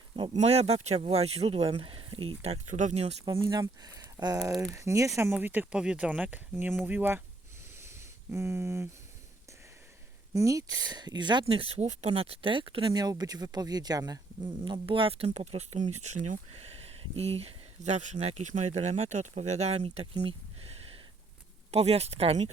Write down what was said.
No, moja babcia była źródłem, i tak cudownie ją wspominam, niesamowitych powiedzonek. Nie mówiła nic i żadnych słów ponad te, które miały być wypowiedziane. No, była w tym po prostu mistrzynią i zawsze na jakieś moje dylematy odpowiadała mi takimi powiastkami.